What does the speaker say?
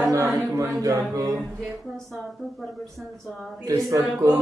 نانک من جاگو۔ جے پرساد توں پرگٹ سنسار۔ تس پربھ کو۔